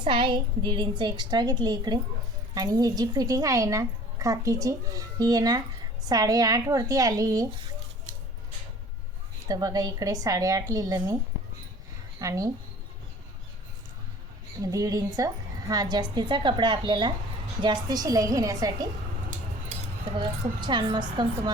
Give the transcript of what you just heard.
आहे, 1.5 inch extra घेतले इकडे. आणि ही जी फिटिंग आहे ना खाकीची, ही आहे ना 8.5वरती आली. तर बघा, इकडे 8.5 लिहिलं मी आणि 1.5 इंच हा जास्तीचा कपडा आपल्याला जास्त शिलाई घेण्यासाठी. तर बघा, खूप छान मस्त तुम्हाला.